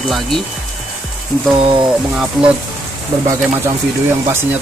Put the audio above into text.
Lagi untuk mengupload berbagai macam video yang pastinya.